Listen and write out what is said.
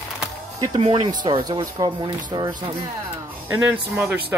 Get the Morning Star. Is that what it's called? Morning Star or something? No. And then some other stuff.